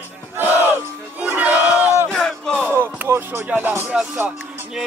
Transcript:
2, 1, ¡tiempo! Sos pollo y a las brasas.